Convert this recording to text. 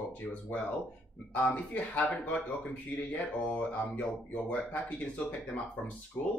Talk to you as well. If you haven't got your computer yet or your WorkPac, you can still pick them up from school.